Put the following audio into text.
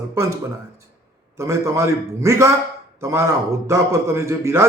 સરપંચ બનાવ્યા છે. તમે તમારી ભૂમિકા, તમારા હોદ્દા પર તમે જે બિરાજ